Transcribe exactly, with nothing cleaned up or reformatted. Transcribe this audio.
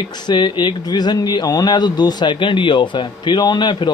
एक से एक डिवीज़न ये ऑन है तो दो सेकंड ये ऑफ है, फिर ऑन है, फिर।